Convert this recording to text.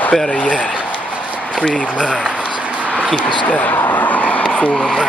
Better yet, 3 miles. Keep a step. 4 miles.